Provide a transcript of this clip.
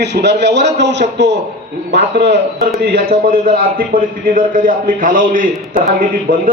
सुधारल्यावरच जाऊ शकतो. मात्र जर कधी याच्यामध्ये जर आर्थिक परिस्थिती जर कधी आपली खालावली तर हा निधी बंद.